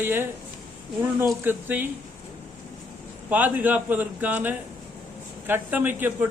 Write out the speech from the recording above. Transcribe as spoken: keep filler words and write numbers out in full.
உள்நோக்கத்தை பாதுகாப்பதற்கான கட்டமைக்கப்பட்ட.